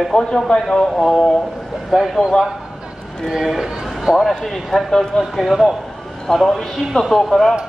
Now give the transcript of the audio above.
公聴会の代表が、お話しされておりますけれども、維新の党から。